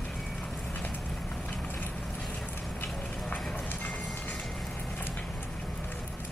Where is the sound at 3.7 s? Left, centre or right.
Left.